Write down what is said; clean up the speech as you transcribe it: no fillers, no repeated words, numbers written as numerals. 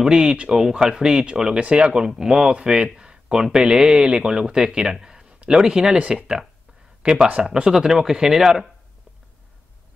Bridge o un half bridge o lo que sea, con MOSFET, con PLL, con lo que ustedes quieran. La original es esta. ¿Qué pasa? Nosotros tenemos que generar.